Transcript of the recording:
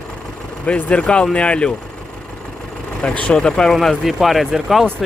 Без дзеркал не алю. Так що тепер у нас дві пари дзеркал стоїть.